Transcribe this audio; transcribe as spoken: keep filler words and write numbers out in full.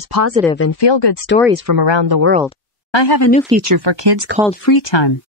Positive and feel-good stories from around the world. I have a new feature for kids called Free Time.